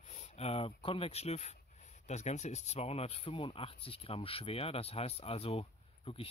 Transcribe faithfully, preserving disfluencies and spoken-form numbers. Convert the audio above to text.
Äh, Konvex-Schliff. Das Ganze ist zweihundertfünfundachtzig Gramm schwer, das heißt also wirklich